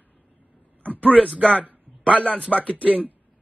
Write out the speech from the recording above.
And praise God, balance back the thing.